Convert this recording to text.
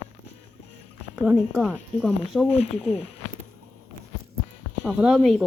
그러니까 이거 한번 써보시고, 아, 그 다음에 이거.